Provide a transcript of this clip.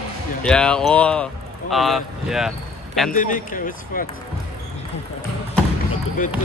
Yeah, all yeah. Pandemic, it's flat. But.